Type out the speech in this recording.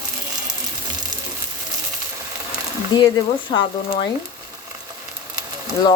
দিয়ে দেব স্বাদ অনুযায়ী।